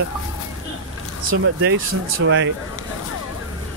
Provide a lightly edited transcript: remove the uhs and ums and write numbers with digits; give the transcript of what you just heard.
Something decent to eat.